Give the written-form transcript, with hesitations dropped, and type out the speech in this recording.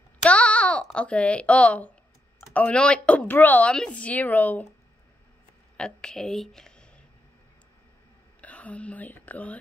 Oh, okay. Oh. Oh no, oh bro, I'm zero. Okay. Oh my god.